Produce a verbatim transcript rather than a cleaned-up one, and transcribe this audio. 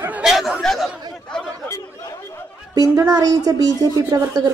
പിന്തുണ അറിയിച്ച B J P പ്രവർത്തകർ.